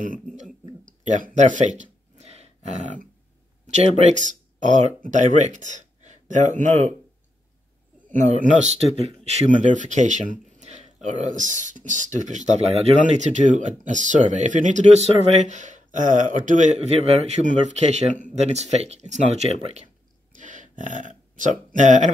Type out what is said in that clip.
Yeah, they're fake. Jailbreaks are direct. There are no stupid human verification or stupid stuff like that. You don't need to do a survey. If you need to do a survey or do a human verification, then it's fake. It's not a jailbreak. Anyway.